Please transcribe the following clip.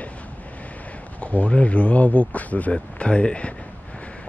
これルアーボックス絶対。